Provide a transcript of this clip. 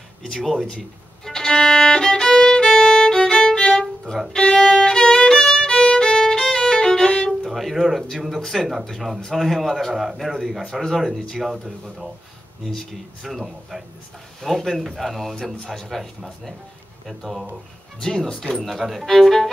151とかとかいろいろ自分の癖になってしまうんで、その辺はだからメロディーがそれぞれに違うということを認識するのも大事です。もう一遍全部最初から弾きますね。G のスケールの中で。